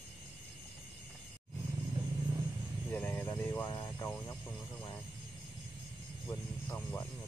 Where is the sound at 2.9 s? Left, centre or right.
Centre.